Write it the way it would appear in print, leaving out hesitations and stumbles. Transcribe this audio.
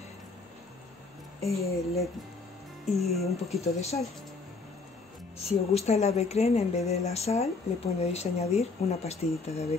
Y un poquito de sal. Si os gusta el Avecrem, en vez de la sal, le podéis añadir una pastillita de.